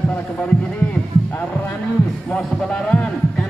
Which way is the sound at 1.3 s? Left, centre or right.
Centre.